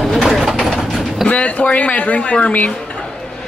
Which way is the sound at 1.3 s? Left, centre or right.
Left.